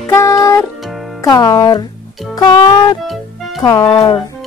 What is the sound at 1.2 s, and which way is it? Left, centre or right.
Speech, left.